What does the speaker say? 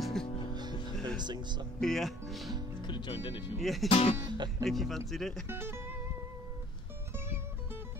Sing song. Yeah. Could have joined in if you wanted. Yeah, if you fancied it.